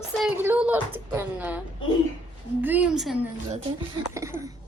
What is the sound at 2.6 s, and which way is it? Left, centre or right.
Speech, centre.